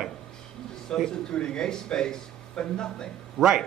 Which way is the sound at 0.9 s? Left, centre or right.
Left.